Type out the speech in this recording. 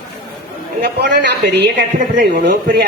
அங்க போனா நான் பெரிய கற்பனை பண்ணேன், இவ்வளவு பெரிய.